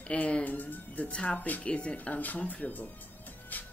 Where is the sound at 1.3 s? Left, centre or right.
Left.